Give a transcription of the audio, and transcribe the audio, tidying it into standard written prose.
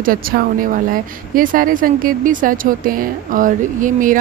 अच्छा होने वाला है। ये सारे संकेत भी सच होते हैं और ये मेरा।